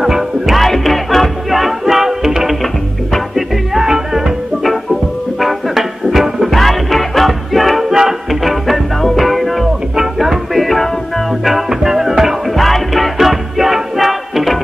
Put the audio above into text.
Lively up yourself. Lively up yourself. Then don't be no, no, no, no, no, no. Lively up yourself.